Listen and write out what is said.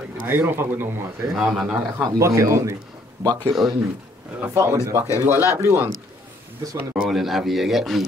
Nah, you don't fuck with no Mars, eh? Nah, man, I can't be bucket only. Bucket only. I fuck with this bucket. You got a light blue one? This one. Rolling Abbey, you get me?